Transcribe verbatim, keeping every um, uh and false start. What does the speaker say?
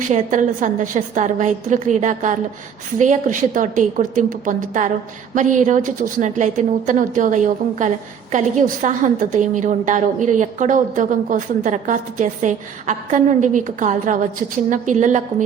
క్షేత్రాలు సందర్శిస్తారు. వైద్యులు, క్రీడాకారులు స్వీయ కృషితోటి గుర్తింపు పొందుతారు. మరి ఈ రోజు చూసినట్లయితే నూతన ఉద్యోగ యోగం కల కలిగి ఉత్సాహంతో మీరు ఉంటారు. మీరు ఎక్కడో ఉద్యోగం కోసం దరఖాస్తు చేస్తే అక్కడి నుండి మీకు కాల్ రావచ్చు. చిన్న పిల్లలకు.